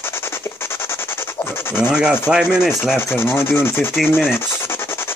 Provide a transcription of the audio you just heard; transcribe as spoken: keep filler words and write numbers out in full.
We only got five minutes left because I'm only doing fifteen minutes.